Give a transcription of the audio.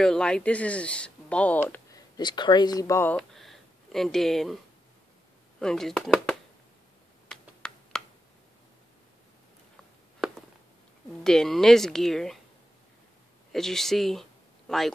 Like, this is bald, this crazy bald, and then this gear, as you see, like.